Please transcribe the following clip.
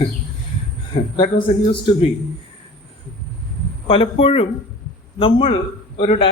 That was a news to me. പലപ്പോഴും നമ്മൾ ഒരു